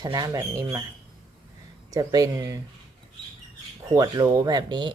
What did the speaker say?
ชนะแบบนี้มา จะเป็น ขวดโหลแบบนี้